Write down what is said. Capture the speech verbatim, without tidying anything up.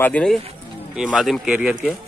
मादिन है ये ये मादिन कैरियर की है।